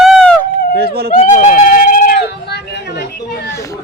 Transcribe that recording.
বেশ, বলো কি করবো?